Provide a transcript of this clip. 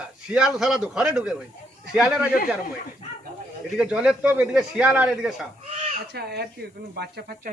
শিয়াল সালা তো ঘরে ঢুকে ভাই, শিয়ালের রাজত্ব আরম্ভ হয়ে গেছে। এদিকে জলের তোপ, এদিকে শিয়াল, আর এদিকে সাপ। আচ্ছা, এর কি কোনো বাচ্চা ফাচ্চা?